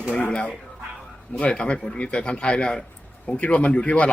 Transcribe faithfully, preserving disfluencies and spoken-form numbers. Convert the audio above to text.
อยู่แล้ว มันก็เลยทำให้ผลอย่างนี้แต่ทางไทยแล้ว ผมคิดว่ามันอยู่ที่ว่า